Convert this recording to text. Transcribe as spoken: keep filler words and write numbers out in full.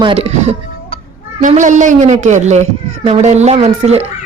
നമ്മളെല്ലാം ഇങ്ങനെയൊക്കെയല്ലേ? നമ്മുടെ എല്ലാ മനസ്സിൽ.